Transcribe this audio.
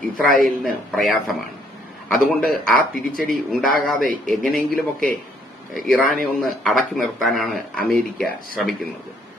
ഇസ്രായേലിന് പ്രയാസമാണ്. അതുകൊണ്ട് ആ തിരിച്ചടി ഉണ്ടാകാതെ എങ്ങനെയെങ്കിലുമൊക്കെ ഇറാനെ ഒന്ന് അടക്കി നിർത്താനാണ് അമേരിക്ക ശ്രമിക്കുന്നത്.